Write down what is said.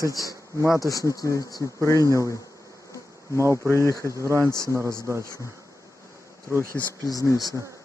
Маточників, які прийняли, мав приїхати вранці на роздачу. Трохи спізнився.